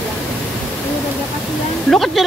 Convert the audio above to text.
Look at the